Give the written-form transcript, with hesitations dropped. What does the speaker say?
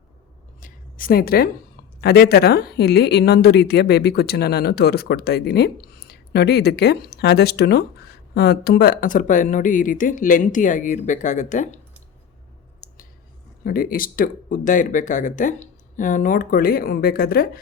ಸ್ನೇಹಿತರೆ, ಅದೇ ಥರ ಇಲ್ಲಿ ಇನ್ನೊಂದು ರೀತಿಯ ಬೇಬಿ ಕುಚ್ಚನ್ನು ನಾನು ತೋರಿಸ್ಕೊಡ್ತಾ ಇದ್ದೀನಿ. ನೋಡಿ, ಇದಕ್ಕೆ ಆದಷ್ಟು ತುಂಬ ಸ್ವಲ್ಪ ನೋಡಿ ಈ ರೀತಿ ಲೆಂತಿಯಾಗಿ ಇರಬೇಕಾಗತ್ತೆ. ನೋಡಿ, ಇಷ್ಟು ಉದ್ದ ಇರಬೇಕಾಗತ್ತೆ. ನೋಡ್ಕೊಳ್ಳಿ ಬೇಕಾದರೆ.